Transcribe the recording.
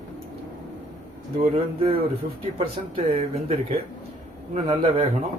இது ஒரு 50% வெந்திருக்கு. இன்னும் நல்லா வேகணும்.